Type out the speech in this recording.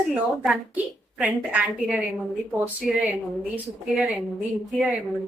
లో దానికి front anterior ఏముంది, పోస్టీరియర్ ఏముంది, సుపీరియర్ ఏముంది, ఇన్ఫీరియర్ ఏముంది.